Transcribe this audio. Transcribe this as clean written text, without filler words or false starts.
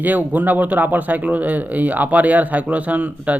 যে ঘূর্ণাবর্তর এই আপার এয়ার সার্কুলেশনটা।